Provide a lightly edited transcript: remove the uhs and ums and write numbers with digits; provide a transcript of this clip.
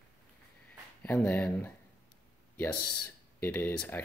And then, yes, it is